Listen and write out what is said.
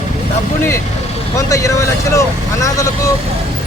డబ్బుని కొంత 20 లక్షలు అనాథలకు,